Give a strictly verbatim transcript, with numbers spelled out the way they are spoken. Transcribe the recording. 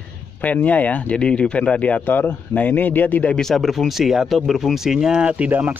fan-nya ya, jadi di fan radiator. Nah, ini dia tidak bisa berfungsi atau berfungsinya tidak maksimal.